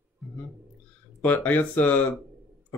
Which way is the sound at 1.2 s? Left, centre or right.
Left.